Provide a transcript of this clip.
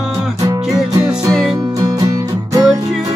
Kitchen sink. Put you